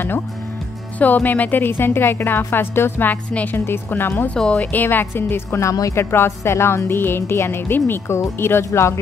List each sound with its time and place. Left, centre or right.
0.9 s speech: left
3.1 s speech: left
4.3 s speech: centre
4.7 s speech: left
5.6 s speech: left
5.9 s speech: left